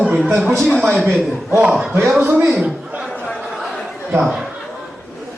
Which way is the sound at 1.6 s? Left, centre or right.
Centre.